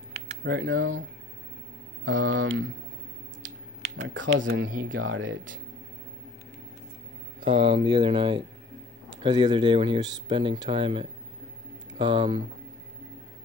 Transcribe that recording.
Right now. My cousin, he got it the other night, or the other day when he was spending time at